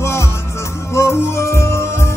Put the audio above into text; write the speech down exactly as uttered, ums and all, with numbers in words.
Want. Oh, oh.